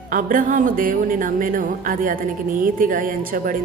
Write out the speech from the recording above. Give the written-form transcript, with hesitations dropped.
అబ్రహాము దేవుని నమ్మెను, అది అతనికి నీతిగా ఎంచబడింది.